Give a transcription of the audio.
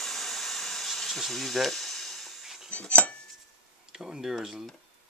Just leave that. That one there is.